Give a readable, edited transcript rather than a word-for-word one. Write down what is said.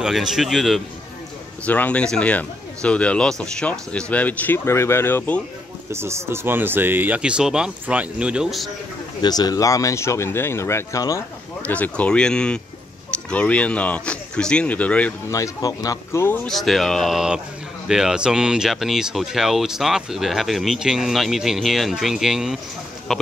I can show you the surroundings in here. So there are lots of shops. It's very cheap, very valuable. This one is a yakisoba, fried noodles. There's a ramen shop in there in the red color. There's a Korean cuisine with a very nice pork knuckles. There are some Japanese hotel staff. They're having a meeting, night meeting here and drinking.